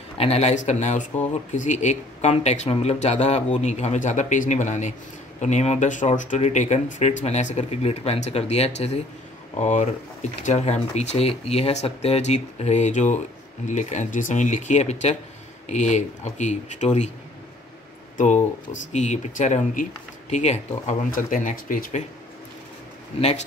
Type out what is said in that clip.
Analyse करना है उसको, और किसी एक कम टेक्स्ट में, मतलब ज़्यादा वो नहीं, हमें ज़्यादा पेज नहीं बनाने। तो name of the short story taken Fritz, मैंने ऐसे करके ग्लिटर पेन से कर दिया है अच्छे से। और पिक्चर है पीछे, ये है सत्यजीत रे जो जिसने लिखी है पिक्चर, ये आपकी स्टोरी, तो उसकी ये पिक्चर है उनकी, ठीक है। तो अब हम चलते हैं नेक्स्ट पेज पे। नेक्स्ट।